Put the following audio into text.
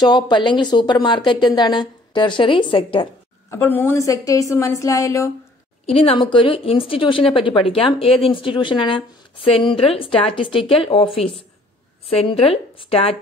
Shop അല്ലെങ്കിൽ super market എന്താണ്? Tertiary sector. അപ്പോൾ മൂന്ന് സെക്ടേഴ്സും മനസ്സിലായല്ലോ. ഇനി നമുക്കൊരു ഇൻസ്റ്റിറ്റ്യൂഷനെ പറ്റി പഠിക്കാം. ഏത് ഇൻസ്റ്റിറ്റ്യൂഷനാണ്? Central statistical office. Central